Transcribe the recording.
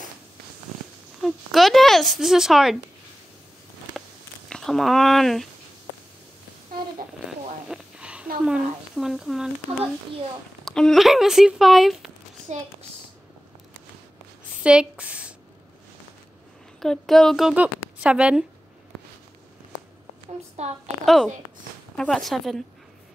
Oh, goodness, this is hard. Come on. I ended up at 4. No, Come on, 5. come on, come on, come on. How about you? I'm missing 5. 6. 6. Go, go, go, go. 7. I'm stuck. I got 6. I got 7.